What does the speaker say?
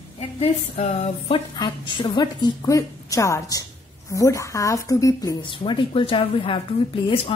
In this, what equal charge would have to be placed? What equal charge would have to be placed?